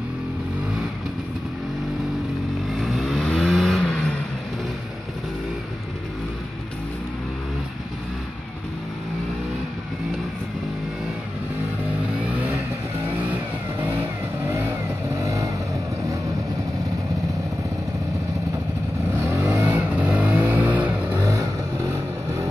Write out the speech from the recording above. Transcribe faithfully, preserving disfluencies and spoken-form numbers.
(no speech)